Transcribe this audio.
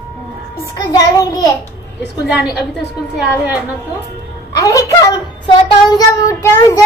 School जाने के लिए। स्कूल जाने, अभी तो स्कूल से आ गया है ना तो। अरे कब सोता हूँ, जब उठता हूँ।